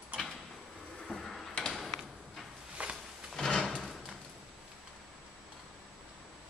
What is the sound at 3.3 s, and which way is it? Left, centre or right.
Drawer open or close, centre.